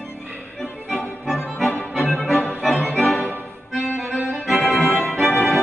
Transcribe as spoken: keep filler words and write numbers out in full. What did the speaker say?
(no speech)